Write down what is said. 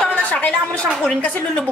Na siya, kailangan mo na siyang kunin kasi lulubog.